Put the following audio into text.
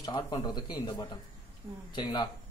Start பண்ணுறதுக்கு இந்த button, சரிங்களா?